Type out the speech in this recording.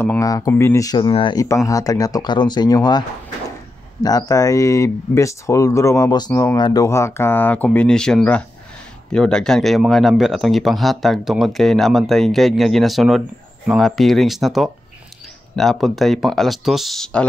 Mga kombinasyon nga ipanghatag nato karon sa inyo ha. Natay best hold draw mga boss no nga duha ka combination ra. Pero daghan kayo mga number atong gipanghatag tungod kay naaman tay guide nga ginasunod, mga pairings na to. Naapod tay pang alas 2, alas